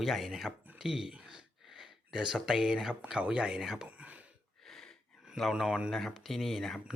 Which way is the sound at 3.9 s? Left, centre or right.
Right.